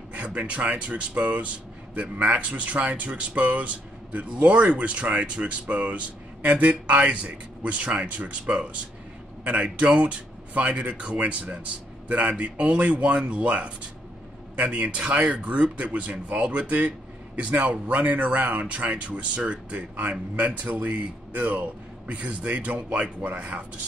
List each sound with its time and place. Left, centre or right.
0.1 s a man's voice: right